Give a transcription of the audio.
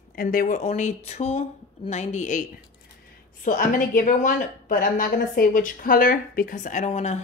And they were only $2.98. So I'm going to give her one, but I'm not going to say which color because I don't want to.